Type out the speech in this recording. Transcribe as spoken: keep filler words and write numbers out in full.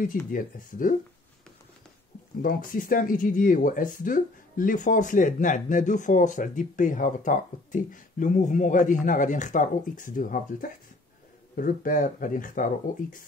L'étude ديال S deux. Donc système étudié هو S deux. Les forces اللي عندنا، عندنا deux forces، عندي P هابطة و T. Le mouvement غادي هنا، غادي نختار O X deux هابط لتحت، ال repère غادي نختارو O X.